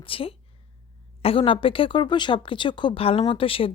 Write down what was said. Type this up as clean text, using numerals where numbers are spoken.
এখন অপেক্ষা করব সব কিছু খুব ভালো মতো সেদ্ধ।